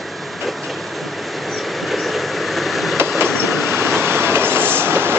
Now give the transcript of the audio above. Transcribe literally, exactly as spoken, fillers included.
(no speech)